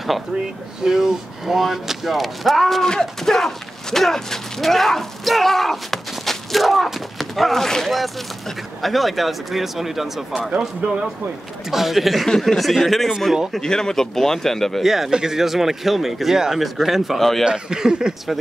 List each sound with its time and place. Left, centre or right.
0.8 s speech: centre
11.7 s speech: centre
14.8 s speech: centre
17.5 s speech: centre